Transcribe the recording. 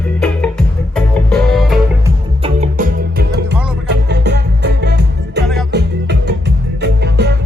ครับเจ้าของรถครับ สุดยอดเลยครับ